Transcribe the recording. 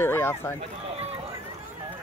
Completely offside.